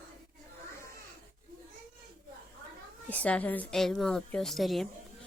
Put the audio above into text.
İsterseniz elime alıp göstereyim.